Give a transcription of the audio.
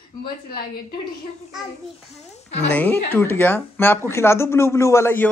वो चला गया, टूट गया। नहीं टूट गया। मैं आपको खिला दूं ब्लू ब्लू वाला, ये।